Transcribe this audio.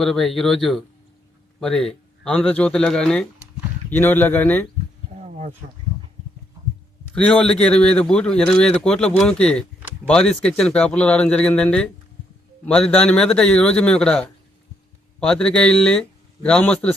ఈరోజు మరి ఆంధ్రజ్యోతిలో కానీ ఈనాడులో కానీ ఫ్రీ హోల్డ్కి 25 కోట్ల భూమికి భారీ స్కెచ్ అని పేపర్లో రావడం జరిగిందండి. మరి దాని మీదట ఈరోజు మేము ఇక్కడ పాత్రికేయుల్ని, గ్రామస్తులు.